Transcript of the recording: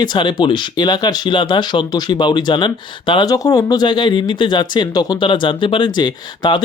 ছাড়ে পুলিশ। এলাকার শিলা দাস, সন্তোষী বাউরি জানান, তারা যখন অন্য জায়গায় ঋণ নিতে যাচ্ছেন তখন তারা জানতে পারেন যে তাদের